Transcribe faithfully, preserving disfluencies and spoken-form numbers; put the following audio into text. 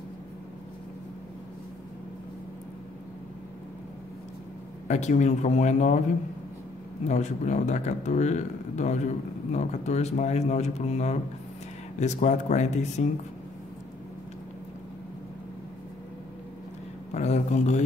Aqui o mínimo comum é nove. nove por nove dá quatorze, nove, nove, quatorze, mais nove por um, nove, vezes quatro, quarenta e cinco. Paralelo com dois.